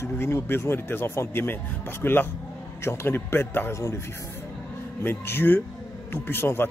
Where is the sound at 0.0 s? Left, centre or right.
Left.